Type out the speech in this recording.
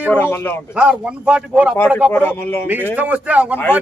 అమల్లో ఉంది. సార్, 144 అప్పటికప్పుడు మీ ఇష్టం వస్తే.